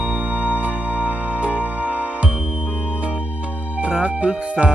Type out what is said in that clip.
รักพฤกษา